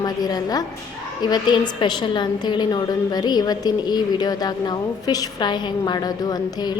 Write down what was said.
ಅದಿರಲ್ಲ. ಇವತ್ತೇನು ಸ್ಪೆಷಲ್ ಅಂಥೇಳಿ ನೋಡೋಣ ಬರ್ರಿ. ಇವತ್ತಿನ ಈ ವಿಡಿಯೋದಾಗ ನಾವು ಫಿಶ್ ಫ್ರೈ ಹೆಂಗೆ ಮಾಡೋದು ಅಂಥೇಳಿ.